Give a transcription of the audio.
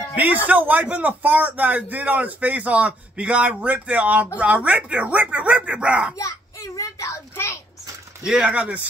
B's still wiping the fart that I did on his face on because I ripped it off. I ripped it, ripped it, ripped it, bro. Yeah, it ripped out his pants. Yeah, I got this.